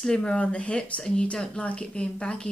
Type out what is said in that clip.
Slimmer on the hips and you don't like it being baggy.